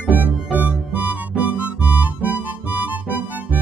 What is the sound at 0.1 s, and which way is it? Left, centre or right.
Music, right.